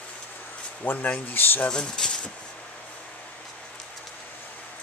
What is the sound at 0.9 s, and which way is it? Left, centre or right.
Speech, left.